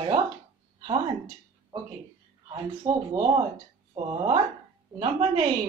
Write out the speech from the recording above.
A hunt. Okay, hunt for what? For number name.